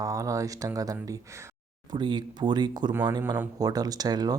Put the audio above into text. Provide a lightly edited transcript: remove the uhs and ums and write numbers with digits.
చాలా ఇష్టం కదండి. ఇప్పుడు ఈ పూరి కుర్మాని మనం హోటల్ స్టైల్లో.